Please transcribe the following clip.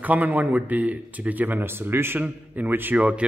Common one would be to be given a solution in which you are